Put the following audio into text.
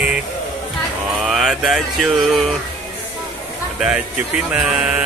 Oh, ada Acu. Ada Acu Pina.